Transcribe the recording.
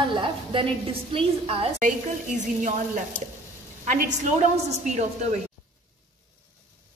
Left, then it displays as vehicle is in your left and it slows down the speed of the vehicle.